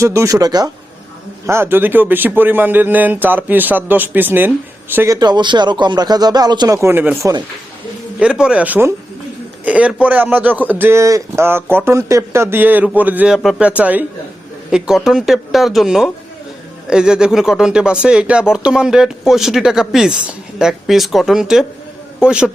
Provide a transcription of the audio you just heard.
200 টাকা। হ্যাঁ, যদি কেউ বেশি পরিমাণের নেন, 4 piece 7-10 piece নেন, সেক্ষেত্রে অবশ্যই আরও কম রাখা যাবে, আলোচনা করে নেবেন ফোনে। এরপরে আসুন, এরপরে আমরা যখন যে কটন টেপটা দিয়ে এর উপরে যে আপনার পেঁচাই, এই কটন টেপটার জন্য এই যে দেখুন কটন টেপ আছে, এটা বর্তমান রেট 65 টাকা পিস, এক piece cotton tape 65।